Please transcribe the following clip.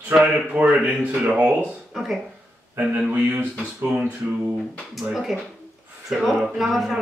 Try to pour it into the holes. And then we use the spoon to like Ok. C'est bon. Fill it up. Là, on va faire.